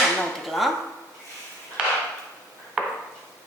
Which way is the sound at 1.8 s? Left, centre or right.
Centre.